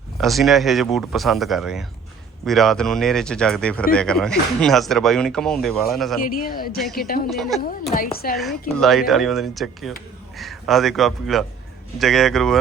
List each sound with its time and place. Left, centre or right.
0.2 s speech: centre
6.2 s speech: left
7.3 s speech: centre
7.6 s speech: left
8.8 s speech: centre